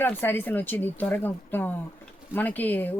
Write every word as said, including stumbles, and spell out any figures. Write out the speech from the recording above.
శారీస్ అని వచ్చింది త్వరగా ఆ, మనకి.